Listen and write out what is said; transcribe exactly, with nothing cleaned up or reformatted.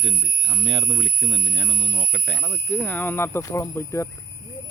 ഉണ്ട്. അമ്മയാർന്ന് വിളിക്കുന്നുണ്ട്, ഞാനൊന്ന് നോക്കട്ടെ. അവിടെ നിൽക്ക്, ഞാൻ ഒന്നാമത്തോളം പോയിട്ട് വരട്ടെ.